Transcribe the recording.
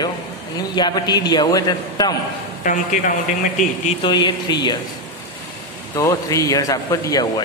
यहाँ पे टी दिया हुआ है तो टर्म के काउंटिंग में टी तो ये 3 इयर्स, तो 3 इयर्स आपको दिया हुआ है।